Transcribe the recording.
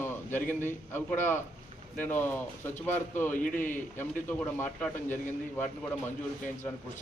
జరిగింది. అవి కూడా నేను స్వచ్ఛ భారత్ ఈడీ ఎండితో కూడా మాట్లాడటం జరిగింది. వాటిని కూడా మంజూరు చేయించడానికి కృషి.